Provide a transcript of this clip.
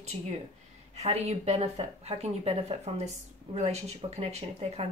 To you? How do you benefit? How can you benefit from this relationship or connection if they can't